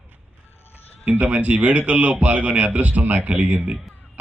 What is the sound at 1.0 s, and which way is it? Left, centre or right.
A man's voice, right.